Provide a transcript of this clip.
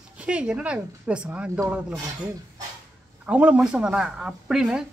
ஏ என்னடா பேசுகிறான் இந்த உலகத்தில் போயிட்டு, அவங்களும் மனுஷன் தானே அப்படின்னு.